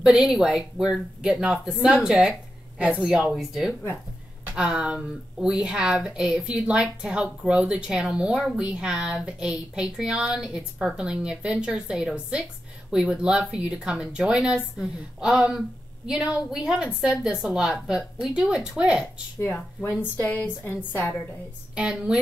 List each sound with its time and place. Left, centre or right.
0.0 s a woman's voice: centre
19.5 s a woman's voice: left
21.7 s speech: centre